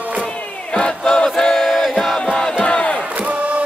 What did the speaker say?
かっ飛ばせ山田。